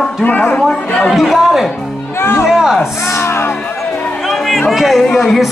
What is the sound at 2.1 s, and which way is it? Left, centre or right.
Music, left.